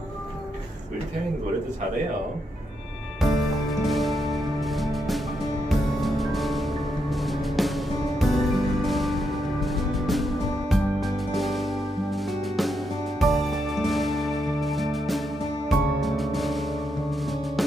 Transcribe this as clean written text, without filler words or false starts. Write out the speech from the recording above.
우리 태민이 노래도 잘해요.